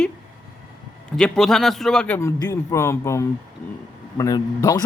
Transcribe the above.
যে প্রধানাস্ত্র বা মানে ধ্বংস।